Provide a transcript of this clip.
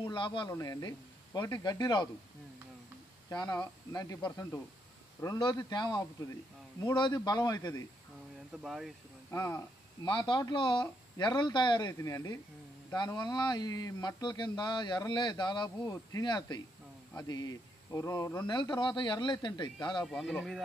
మూడు లాభాలు ఉన్నాయండి. ఒకటి గడ్డి రాదు చాలా 90%. రెండోది తేమ ఆపుతుంది, మూడోది బలం అవుతుంది. ఎంత బాగా చేస్తారు. మా తోటలో ఎర్రలు తయారవుతున్నాయండి. దానివలన ఈ మట్టల కింద ఎర్రలే దాదాపు తినేస్తాయి. అది 2 నెలల తర్వాత ఎర్రలే తింటాయి దాదాపు అందులో. మీద.